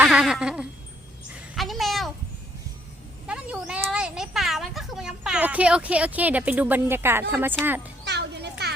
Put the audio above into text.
อันนี้แมว แล้วมันอยู่ในอะไร ในป่า มันก็คือแมวป่า โอเค โอเค โอเค เดี๋ยวไปดูบรรยากาศธรรมชาติ เต่าอยู่ในป่า